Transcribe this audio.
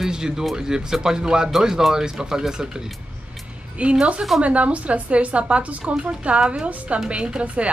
Você pode doar $2 para fazer essa trilha. E nós recomendamos trazer sapatos confortáveis, também trazer